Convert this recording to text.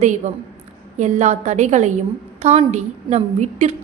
தெய்வம். எல்லா தடைகளையும் தாண்டி நம் வீட்டிற்கு.